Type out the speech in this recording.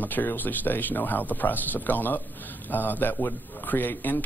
Materials these days, you know how the prices have gone up. That would create income.